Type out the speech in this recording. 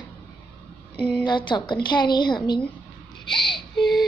เราจบกันแค่นี้เหอะมิ้น